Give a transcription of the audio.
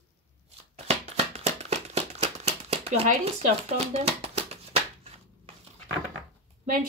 You're hiding stuff from them. Mental